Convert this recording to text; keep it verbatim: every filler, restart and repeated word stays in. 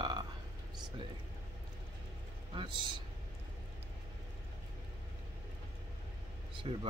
Uh, let's see. Let's see about.